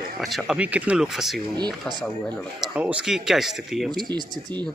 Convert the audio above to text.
अच्छा, अभी कितने लोग फंसे हुए हैं? एक फंसा हुआ है लड़का। और उसकी क्या स्थिति है अभी? उसकी स्थिति।